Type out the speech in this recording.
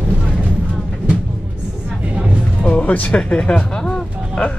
好邪啊！